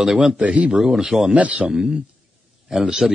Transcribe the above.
When they went the Hebrew and saw Netzam, and it said